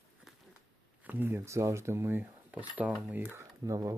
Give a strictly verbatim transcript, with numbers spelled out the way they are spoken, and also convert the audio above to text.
І, як завжди, ми поставимо їх на вагу.